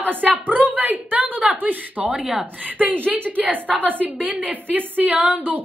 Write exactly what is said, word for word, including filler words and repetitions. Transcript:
Se aproveitando da tua história. Tem gente que estava se beneficiando.